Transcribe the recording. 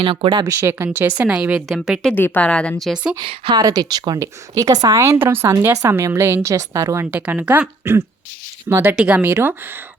కూడా అభిషేకం చేసి నైవేద్యం పెట్టి దీపారాధన చేసి హారతిచ్చుకోండి. ఇక సాయంత్రం సంధ్యా సమయంలో ఏం చేస్తారు అంటే కనుక మొదటిగా మీరు